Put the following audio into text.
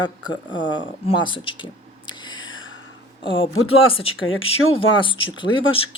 Як масочки. Будь ласочка, якщо у вас чутлива шкіра,